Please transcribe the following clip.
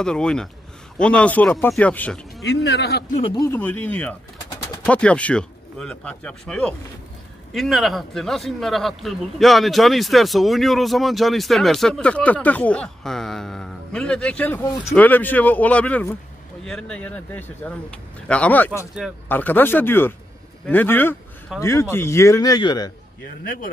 Kadar oynar. Ondan sonra pat yapışır. İnme rahatlığını buldu muydu iniyor abi. Pat yapışıyor. Öyle pat yapışma yok. İnme rahatlığı, nasıl inme rahatlığı bulduk? Yani canı isterse oynuyor o zaman, canı istemezse tık tık tık o. Ha. Millet ekeli kol uçuyor. Öyle bir şey olabilir mi? O yerinden yerine değişir canım. Ya ama Bahçe arkadaş da diyor. Ne diyor? Diyor ki yerine göre. Yerine göre.